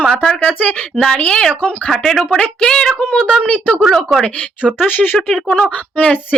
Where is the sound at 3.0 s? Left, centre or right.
Left.